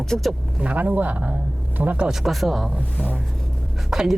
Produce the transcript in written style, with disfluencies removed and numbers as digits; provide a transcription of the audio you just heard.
쭉쭉 나가는 거야. 돈 아까워 죽겠어. 관리.